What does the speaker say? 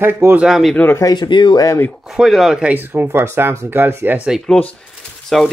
TechBuzz, and we have another case review. We've quite a lot of cases coming for our Samsung Galaxy S8 Plus. So